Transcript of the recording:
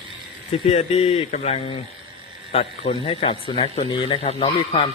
ที่พี่เอ็ดดี้กำลัง ตัดขนให้กับสุนัขตัวนี้นะครับ น้องมีความ